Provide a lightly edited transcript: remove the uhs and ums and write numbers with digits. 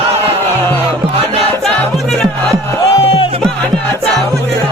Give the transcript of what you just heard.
मानाचा मुजरा, मानाचा मुजरा.